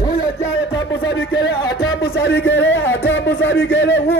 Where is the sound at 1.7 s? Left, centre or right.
Left.